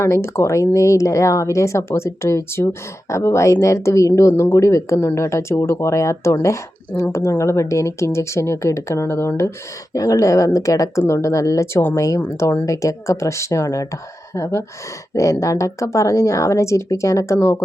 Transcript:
ആണെങ്കിൽ കുറയുന്നേ ഇല്ല. രാവിലെ സപ്പോസിറ്ററി വെച്ചു, അപ്പോൾ വൈകുന്നേരത്ത് വീണ്ടും ഒന്നും കൂടി വെക്കുന്നുണ്ട് കേട്ടോ, ചൂട് കുറയാത്തതുകൊണ്ട്. അപ്പം ഞങ്ങൾ എനിക്ക് ഇഞ്ചക്ഷനൊക്കെ എടുക്കണുണ്ട്. അതുകൊണ്ട് ഞങ്ങൾ വന്ന് കിടക്കുന്നുണ്ട്. നല്ല ചുമയും തൊണ്ടയ്ക്കൊക്കെ പ്രശ്നമാണ് കേട്ടോ. അപ്പോൾ എന്താണ്ടൊക്കെ പറഞ്ഞ് ഞാൻ അവനെ ചിരിപ്പിക്കാനൊക്കെ നോക്കും.